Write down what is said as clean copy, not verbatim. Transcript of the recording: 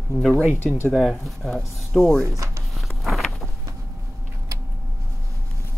narrate into their stories.